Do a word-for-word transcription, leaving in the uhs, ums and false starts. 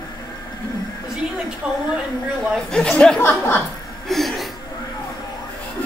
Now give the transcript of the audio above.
Is he in a coma in real life?